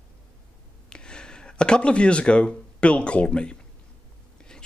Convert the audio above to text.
A couple of years ago, Bill called me.